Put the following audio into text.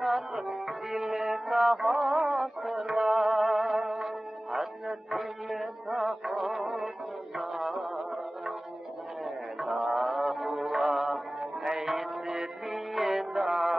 हर दिल का हौसला, हर दिल का हौसला। मैला हुआ है इसलिए।